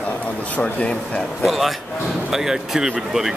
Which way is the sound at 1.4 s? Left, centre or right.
Centre.